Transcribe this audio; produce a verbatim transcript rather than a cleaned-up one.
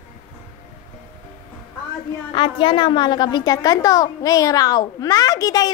At yan ang mahalaga balita at kwento ngayong araw. Magkita.